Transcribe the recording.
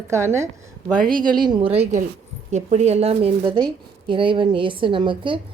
வழிகளின் முறைகள் எப்படியெல்லாம் என்பதை இறைவன் இயேசு நமக்கு.